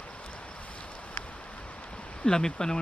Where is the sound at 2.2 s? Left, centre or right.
Centre.